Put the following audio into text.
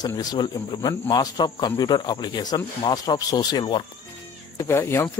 Visual Impairment, Master of Computer Application, Master of Social Work. இப்போ.